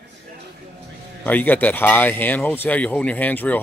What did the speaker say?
All right, you got that high handhold. See how you're holding your hands real